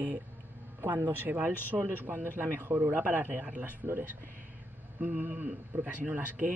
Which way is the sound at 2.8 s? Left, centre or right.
Right.